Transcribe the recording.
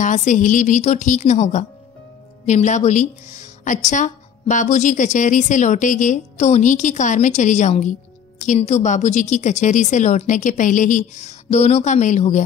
यहाँ से हिली भी तो ठीक न होगा। विमला बोली, अच्छा बाबूजी कचहरी से लौटेंगे तो उन्हीं की कार में चली जाऊंगी। किंतु बाबूजी की कचहरी से लौटने के पहले ही दोनों का मेल हो गया।